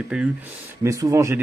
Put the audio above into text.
GPU, mais souvent j'ai des